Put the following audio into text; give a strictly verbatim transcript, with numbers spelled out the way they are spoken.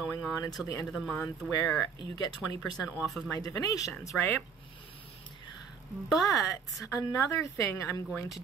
Going on until the end of the month where you get twenty percent off of my divinations, right? But another thing I'm going to